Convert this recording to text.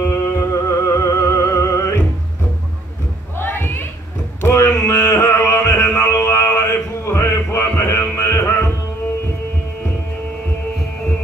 Poi nei hau a me he nalu ala e pūhei pua me he nei hau.